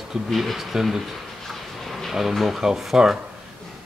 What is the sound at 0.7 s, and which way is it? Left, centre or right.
Speech, centre.